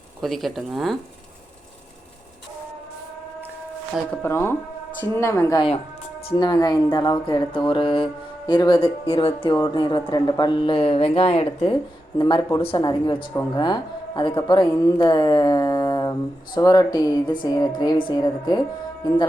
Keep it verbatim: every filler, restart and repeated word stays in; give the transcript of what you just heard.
கொதிக்கட்டுங்க. அதுக்கப்புறம் சின்ன வெங்காயம் சின்ன வெங்காயம் இந்த அளவுக்கு எடுத்து ஒரு இருபது இருபத்தி ஒன்று இருபத்தி ரெண்டு பல் வெங்காயம் எடுத்து இந்த மாதிரி பொடுசாக நறுக்கி வச்சுக்கோங்க. அதுக்கப்புறம் இந்த சுவரொட்டி இது செய்கிற கிரேவி செய்கிறதுக்கு இந்த.